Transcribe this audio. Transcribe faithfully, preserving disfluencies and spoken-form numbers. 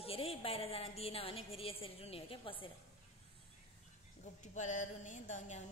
के अरे बाहिर जान दिएन भने फेरि यसरी रुने हो क्या, बसेर घोप्टी परेर रुने, दङ्ग्याउने।